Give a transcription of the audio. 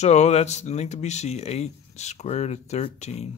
So that's the length of BC, 8 square root of 13.